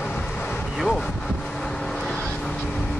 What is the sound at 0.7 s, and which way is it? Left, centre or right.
Vehicle, centre.